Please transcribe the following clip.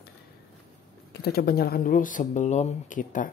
Kita coba nyalakan dulu sebelum kita